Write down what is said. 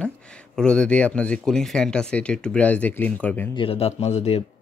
রোদে দিয়ে আপনার যে কুলিং ফ্যানটা আছে এটা একটু ব্রাশ দিয়ে ক্লিন করবেন, যেটা দাঁত মাজা দিয়ে।